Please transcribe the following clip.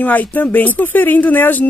Aí também, conferindo, né, as